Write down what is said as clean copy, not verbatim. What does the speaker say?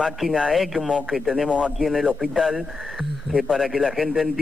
Máquina ECMO que tenemos aquí en el hospital, que para que la gente entienda.